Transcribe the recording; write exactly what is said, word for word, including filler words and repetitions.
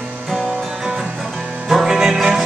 Working in this.